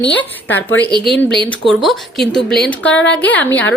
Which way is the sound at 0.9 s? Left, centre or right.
Right.